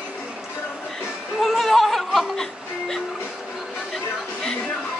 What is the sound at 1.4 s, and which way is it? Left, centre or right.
Speech, centre.